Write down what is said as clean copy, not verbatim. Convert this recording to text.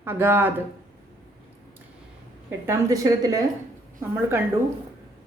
അഗാധ്. എട്ടാം ദശകത്തിൽ നമ്മൾ കണ്ടു.